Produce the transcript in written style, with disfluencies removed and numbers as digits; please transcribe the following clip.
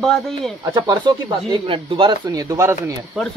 बात है ये। अच्छा, परसों की बात। एक मिनट, दोबारा सुनिए, दोबारा सुनिए। परसों।